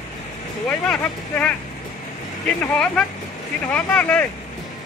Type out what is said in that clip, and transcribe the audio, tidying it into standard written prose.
สวยมากครับนะฮะ กลิ่นหอมครับกลิ่นหอมมากเลย